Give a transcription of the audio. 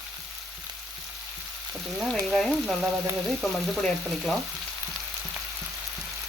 பார்த்திங்கன்னா வெங்காயம் நல்லா வதங்குது. இப்போ மஞ்சள் பொடி ஆட் பண்ணிக்கலாம்.